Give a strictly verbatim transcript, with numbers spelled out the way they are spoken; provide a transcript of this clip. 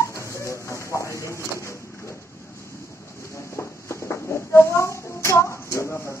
The one two four.